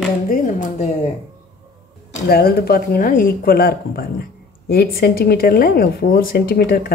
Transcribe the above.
வந்து நம்ம அந்த அளந்து பார்த்தீங்கன்னா ஈக்குவலாக இருக்கும் பாருங்கள். 8 சென்டிமீட்டரில் இங்கே 4 சென்டிமீட்டர்.